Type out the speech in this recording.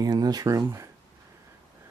In this room.